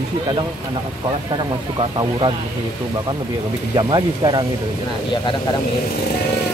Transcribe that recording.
Sih kadang anak sekolah sekarang masih suka tawuran seperti itu, bahkan lebih kejam lagi sekarang gitu. Nah, iya kadang-kadang mirip.